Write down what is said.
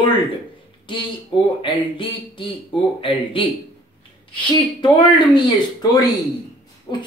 Told, TOLD TOLD. She told me a story.